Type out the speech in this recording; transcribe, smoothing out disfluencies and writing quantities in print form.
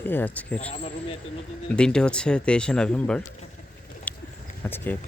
আজকের দিনটি হচ্ছে 23শে নভেম্বর। আজকে।